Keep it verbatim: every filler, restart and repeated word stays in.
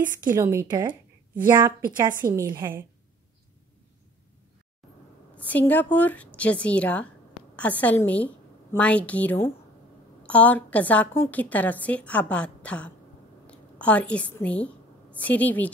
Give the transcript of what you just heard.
Kilometre या पिचासी मील है। सिंगापुर जज़ीरा असल में माहीगीरों और कज़ाकों की तरफ से आबाद था और इसने श्री।